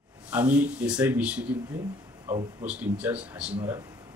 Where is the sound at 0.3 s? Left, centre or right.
Centre.